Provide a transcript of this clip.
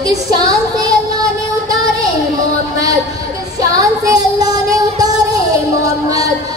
किस शान से अल्लाह ने उतारे हैं मोहम्मद, किस शान से अल्लाह ने उतारे हैं मोहम्मद।